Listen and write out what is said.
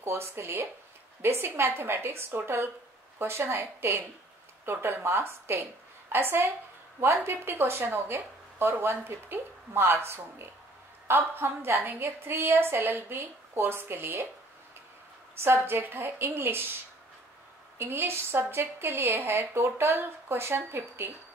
Course के लिए basic mathematics total question है 10, टोटल मार्क्स 10। ऐसे 150 क्वेश्चन होंगे और 150 मार्क्स होंगे। अब हम जानेंगे 3 years LLB course के लिए सब्जेक्ट है English. English subject के लिए है टोटल क्वेश्चन 50।